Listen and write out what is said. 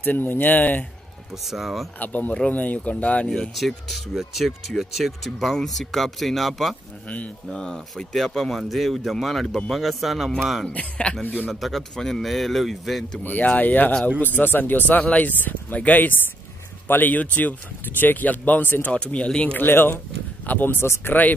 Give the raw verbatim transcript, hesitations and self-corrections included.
Captain mwenyewe. Hapo sawa. Hapa Morome yuko ndani. We are checked, we are checked, we are checked. Bouncy captain hapa. Mhm. Na fight hapa manze, huyu jamaa alibambanga sana man. Na ndio nataka tufanye na yeye leo event man. Yeah, yeah, huku sasa ndio Sunrise my guys. Pale YouTube to check ya Bounce, nitawatumia link leo hapo, msubscribe.